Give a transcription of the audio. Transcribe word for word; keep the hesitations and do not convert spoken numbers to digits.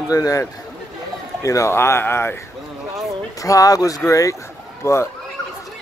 Something that, you know, I, I Prague was great, but.